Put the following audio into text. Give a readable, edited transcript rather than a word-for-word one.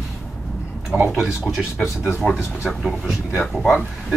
Am avut o discuție și sper să dezvolt discuția cu domnul președinte Iacoban.